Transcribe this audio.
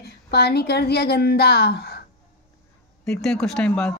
पानी कर दिया गंदा। देखते हैं कुछ टाइम बाद।